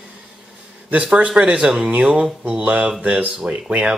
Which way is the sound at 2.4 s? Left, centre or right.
Right.